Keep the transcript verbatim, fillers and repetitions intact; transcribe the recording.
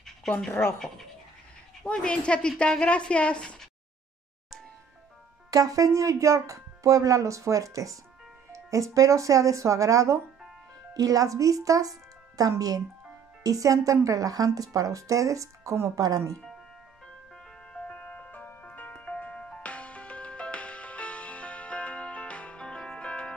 Con rojo. Muy bien, chatita, gracias. Café New York, Puebla Los Fuertes. Espero sea de su agrado y las vistas también, y sean tan relajantes para ustedes como para mí.